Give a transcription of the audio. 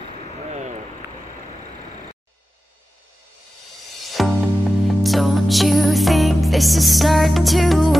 Don't you think this is starting to